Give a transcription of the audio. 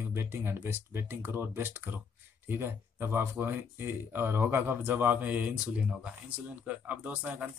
Batting and best, batting करो और best करो, ठीक है। तब आपको और होगा कब, जब आप में ये इंसुलिन होगा। इंसुलिन का अब दोस्तों एक।